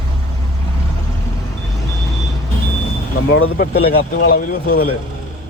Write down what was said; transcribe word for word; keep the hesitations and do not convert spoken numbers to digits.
നമ്മളവിടെ പെട്ടല്ലേ, കറക്റ്റ് വളവിൽ ബസ് വന്നല്ലേ.